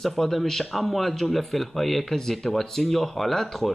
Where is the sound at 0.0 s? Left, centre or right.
Centre.